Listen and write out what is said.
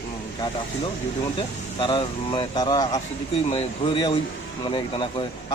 Guard আসছিল ডিউটির মধ্যে, তারা মানে তারা আসছে দিকেই মানে ধরিয়া ওই মানে না করে।